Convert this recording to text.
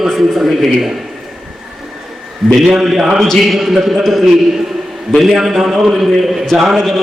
മനസ്സിൽ സങ്കല്പിക്കുക. ബെന്യാമിന്റെ ആദ്യ ജീവിതത്തിന്റെ തുടക്കത്തിൽ ബെന്യാമിൻ ആ നോവലിന്റെ ജാലക.